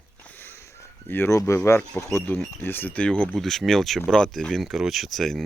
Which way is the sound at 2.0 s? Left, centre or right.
Left.